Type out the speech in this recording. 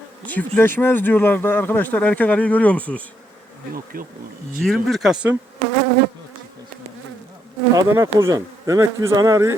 Çiftleşmez diyorlar da arkadaşlar, erkek arıyı görüyor musunuz? Yok yok. 21 Kasım Adana Kozan. Demek ki biz ana arıyı